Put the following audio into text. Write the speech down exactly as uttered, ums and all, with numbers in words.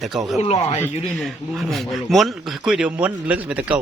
ตะเก้าครับ โอ้ลอยอยู่ด้วยหนูรู้หนูก็ ม้วนคุยเดี๋ยวม้วนเลิกไปตะเก้า。